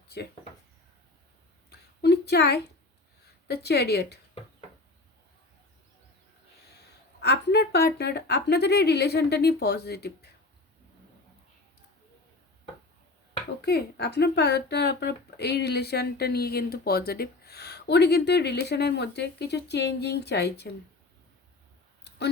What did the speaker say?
উনি চায় the chariot. আপনার পার্টনার আপনাদের এই রিলেশনটা নিয়ে পজিটিভ, ওকে? আপনার পার্টনার আপনার এই রিলেশনটা নিয়ে কিন্তু পজিটিভ। উনি কিন্তু এই রিলেশনের মধ্যে কিছু চেঞ্জিং চাইছেন।